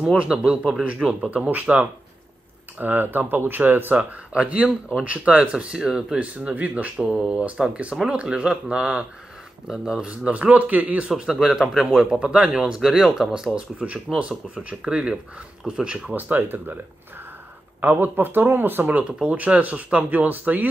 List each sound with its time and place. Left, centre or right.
0.0 s speech: right
1.4 s speech: right
2.8 s speech: right
3.9 s speech: right
6.1 s speech: right
10.1 s speech: right
11.1 s speech: centre
13.3 s speech: centre
16.2 s speech: right
19.2 s speech: right